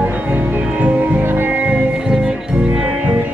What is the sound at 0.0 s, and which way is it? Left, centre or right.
Music, right.